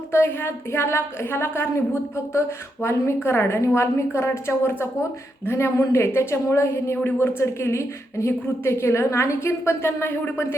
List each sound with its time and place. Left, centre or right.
0.1 s a woman's voice: left